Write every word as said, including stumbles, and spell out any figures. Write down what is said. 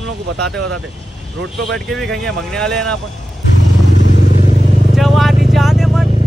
लोग को बताते बताते रोड पे बैठ के भी खाएंगे, मंगने वाले हैं ना अपन। जवानी जाने मन।